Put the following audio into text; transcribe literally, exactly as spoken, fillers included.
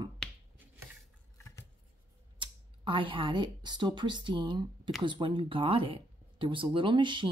I had it still pristine because when you got it, there was a little machine.